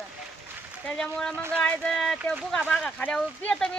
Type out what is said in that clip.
त्याच्यामुळं मग आयचं ते बुगा बागा खाल्यावर पियत.